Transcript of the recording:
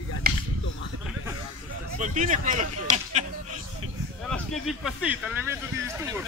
Continua è quello che è la scheggia impazzita, l'elemento di disturbo.